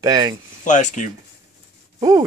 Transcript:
Bang. Flash cube. Ooh,